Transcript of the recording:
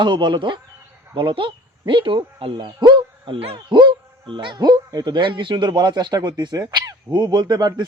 বলো তো, বলো তো মিঠু, আল্লাহ হু, আল্লাহ হু, আল্লাহ হু। এই তো দেখেন কি সুন্দর বলার চেষ্টা করতেছে, হু বলতে পারতেছে।